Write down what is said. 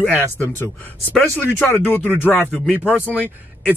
Ask them to, especially if you try to do it through the drive-thru. Me personally, it's